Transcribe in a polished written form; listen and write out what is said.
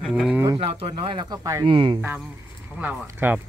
รถเราตัวน้อยเราก็ไปตามของเราอ่ะ ครับ